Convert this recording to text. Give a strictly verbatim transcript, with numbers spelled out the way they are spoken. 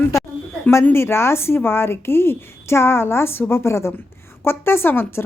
మంది రాశి వారికి చాలా శుభప్రదం. కొత్త సంవత్సరం.